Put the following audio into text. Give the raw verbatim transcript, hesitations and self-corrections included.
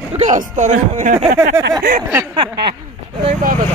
तू क्या हंसता रहा? नहीं।